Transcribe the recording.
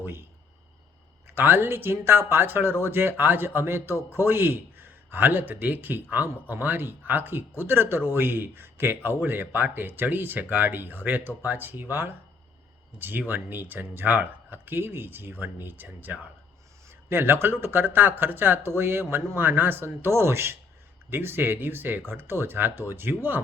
કાલની ચિંતા પાછળ રોજે આજ અમે તો ખોઈ. હાલત દેખી આમ અમારી આખી કુદરત રોઈ, કે અવળે પાટે ચડી છે ગાડી, હવે તો પાછી વાળ. જીવનની જંજાળ, આ કેવી જીવનની જંજાળ! ને લખલૂટ કરતા ખર્ચા તોય મનમાં ના સંતોષ, દિવસે દિવસે ઘટતો જાતો જીવવા.